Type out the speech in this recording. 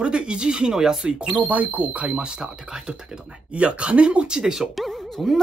これで維持費の安いこのバイクを買いましたって書いとったけどね。いや、金持ちでしょ。そんな。